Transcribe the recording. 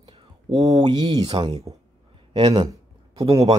5, 2 이상이고 n은 부등호.